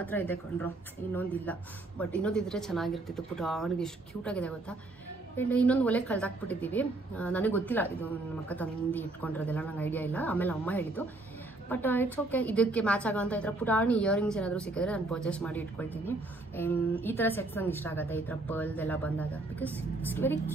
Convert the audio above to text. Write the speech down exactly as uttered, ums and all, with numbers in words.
ಮಾತ್ರ ಇದೆ ಕಣ್ರೋ, ಇನ್ನೊಂದಿಲ್ಲ. ಬಟ್ ಇನ್ನೊಂದಿದ್ರೆ ಚೆನ್ನಾಗಿರ್ತಿತ್ತು. ಪುಟಾಣಿಗೆ ಎಷ್ಟು ಕ್ಯೂಟಾಗಿದೆ ಗೊತ್ತಾ. ಆ್ಯಂಡ್ ಇನ್ನೊಂದು ಒಲೆ ಕಳ್ದಾಕ್ಬಿಟ್ಟಿದ್ದೀವಿ. ನನಗೆ ಗೊತ್ತಿಲ್ಲ, ಇದು ನಮ್ಮ ಅಕ್ಕ ತಂದು ಇಟ್ಕೊಂಡಿರೋದೆಲ್ಲ ನಂಗೆ ಐಡಿಯಾ ಇಲ್ಲ, ಆಮೇಲೆ ಅಮ್ಮ ಹೇಳಿದ್ದು. But it's okay. ಇದಕ್ಕೆ ಮ್ಯಾಚ್ ಆಗೋಂಥ ಈ ಥರ ಪುಟಾಣಿ ಇಯರಿಂಗ್ಸ್ ಏನಾದರೂ ಸಿಕ್ಕಿದ್ರೆ ನಾನು ಪರ್ಚೇಸ್ ಮಾಡಿ ಇಟ್ಕೊಳ್ತೀನಿ. ಆ್ಯಂಡ್ ಈ ಥರ ಸೆಟ್ಸ್ ನಂಗೆ ಇಷ್ಟ ಆಗುತ್ತೆ, ಈ ಥರ ಪರ್ಲ್ದೆಲ್ಲ ಬಂದಾಗ, because it's very.